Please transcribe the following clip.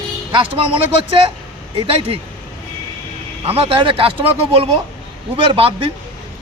Customer মনে করছে এটাই ঠিক। আমরা তাই কাস্টমারকেও বলবো উবের বাদ দিন।